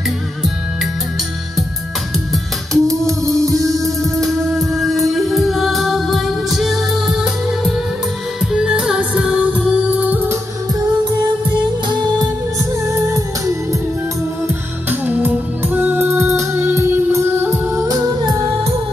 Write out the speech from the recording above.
Cuộc đời là vành trăng, là dòng mưa, thương em tiếng hát reo một mai mưa.